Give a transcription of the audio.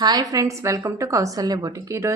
Hi friends, welcome to Kousalya boutique. ఈరోజు